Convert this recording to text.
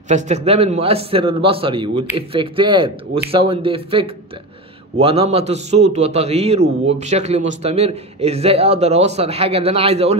فاستخدام المؤثر البصري والافكتات وال sound effect ونمط الصوت وتغييره وبشكل مستمر، إزاي أقدر أوصل الحاجة اللي أنا عايز اقولها.